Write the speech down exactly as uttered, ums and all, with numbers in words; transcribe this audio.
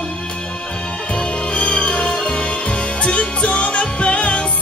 Tu t'en aperçois.